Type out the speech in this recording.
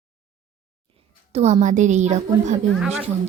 তো আমাদের এইরকমভাবে অনুষ্ঠান।